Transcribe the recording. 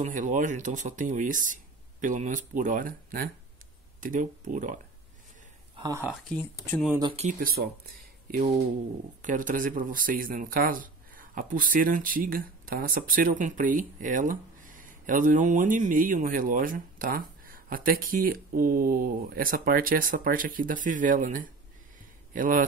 No relógio, então só tenho esse, pelo menos por hora, né? Entendeu? Por hora. Haha, aqui, continuando aqui, pessoal, eu quero trazer para vocês, né, no caso, a pulseira antiga, tá? Essa pulseira eu comprei ela durou um ano e meio no relógio, tá? Até que essa parte aqui da fivela, né? Ela